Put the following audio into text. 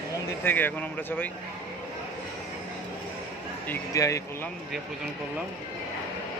মন্দির থেকে এখন আমরা সবাই দিয়া করলাম, দিয়া প্রয়োজন করলাম।